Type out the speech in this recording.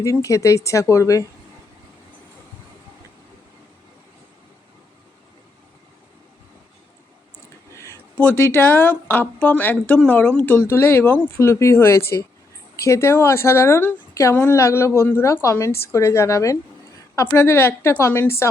প্রতিদিন খেতে ইচ্ছা করবে। প্রতিটা আপ্পাম একদম নরম তুলতুলে এবং ফ্লুফি হয়েছে, খেতেও অসাধারণ। কেমন লাগলো বন্ধুরা কমেন্টস করে জানাবেন। আপনাদের একটা কমেন্টস।